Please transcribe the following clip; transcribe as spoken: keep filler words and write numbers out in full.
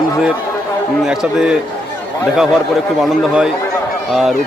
মানুষের উম, একসাথে দেখা হওয়ার পরে খুব আনন্দ হয় আর।